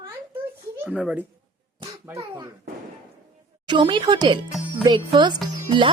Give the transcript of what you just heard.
আপনার বাড়ি? বাড়ি খড়দা। Samir hotel, breakfast.